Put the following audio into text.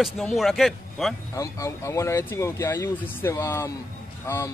No more again. What? And one of the things we can use is